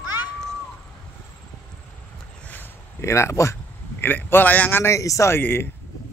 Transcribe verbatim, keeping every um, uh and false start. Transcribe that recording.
Enak, wah. Ini wah layangane iso iki.